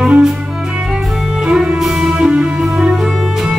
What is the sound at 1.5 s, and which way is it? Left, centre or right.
Music, centre.